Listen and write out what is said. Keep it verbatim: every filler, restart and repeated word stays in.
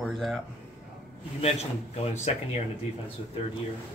Where he's at. You mentioned going second year in the defense to third year.